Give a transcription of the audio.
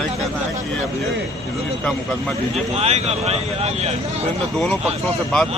कहना है कि ये अभी इनका मुकदमा डीजे कोर्ट में चल रहा है, तो इनमें दोनों पक्षों से बात।